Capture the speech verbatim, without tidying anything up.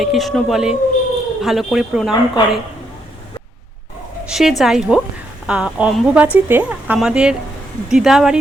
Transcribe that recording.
কৃষ্ণ বলে, ভালো করে প্রণাম করে। সে যাই হোক, অম্বুবাচীতে আমাদের দিদাবাড়ি।